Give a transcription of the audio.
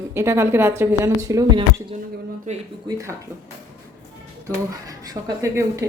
এটা কালকে রাত্রে ভেজানো ছিল, মিনামাসির জন্য কেবলমাত্র এইটুকুই থাকলো। তো সকাল থেকে উঠে